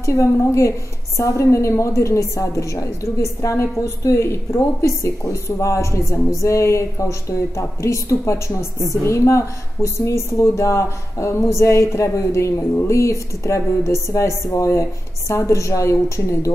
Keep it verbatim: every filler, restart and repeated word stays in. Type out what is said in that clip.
Mnoge savremene moderne sadržaje. S druge strane, postoje i propisi koji su važni za muzeje, kao što je ta pristupačnost mm-hmm. svima, u smislu da muzeji trebaju da imaju lift, trebaju da sve svoje sadržaje učine.